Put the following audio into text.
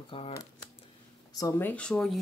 Card. So make sure you